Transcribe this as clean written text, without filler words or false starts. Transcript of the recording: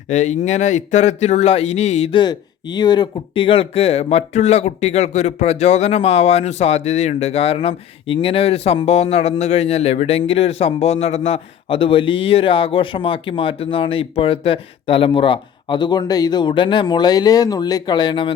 ഇങ്ങനെ ഇത്തരത്തിലുള്ള ഇനി ഇത് ഈ ഒരു കുട്ടികൾക്ക് മറ്റുള്ള കുട്ടികൾക്കൊരു പ്രചോദനമാവാനും സാധ്യതയുണ്ട്. കാരണം ഇങ്ങനെ ഒരു സംഭവം നടന്നു കഴിഞ്ഞാൽ, എവിടെയെങ്കിലും ഒരു സംഭവം നടന്നാൽ അത് വലിയൊരു ആഘോഷമാക്കി മാറ്റുന്നതാണ് ഇപ്പോഴത്തെ തലമുറ. അതുകൊണ്ട് ഇത് ഉടനെ മുളയിലേ നുള്ളിക്കളയണമെന്ന്.